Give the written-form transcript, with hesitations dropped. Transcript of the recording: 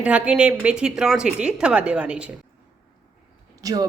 ઢાંકીને 2થી 3 સીટી થવા દેવાની છે. જો.